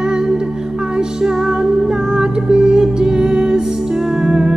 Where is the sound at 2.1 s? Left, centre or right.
Right.